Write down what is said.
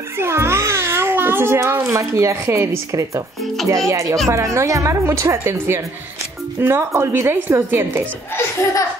Esto se llama un maquillaje discreto, de a diario, para no llamar mucho la atención. No olvidéis los dientes.